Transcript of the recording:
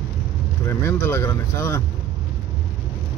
Tremenda la granizada.